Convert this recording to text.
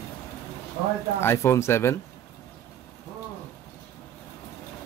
iPhone 7।